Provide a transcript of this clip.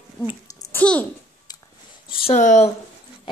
team. So.